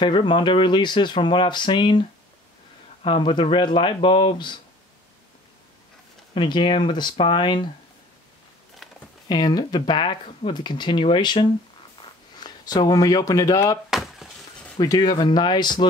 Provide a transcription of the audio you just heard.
Favorite Mondo releases from what I've seen, with the red light bulbs, and again with the spine and the back with the continuation. So when we open it up, we do have a nice